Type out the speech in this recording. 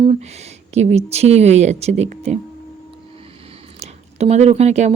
কি বিচ্ছিরি হয়ে যাচ্ছে দেখতে। তোমাদের ওখানে কেমন?